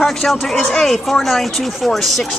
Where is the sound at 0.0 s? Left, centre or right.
Centre.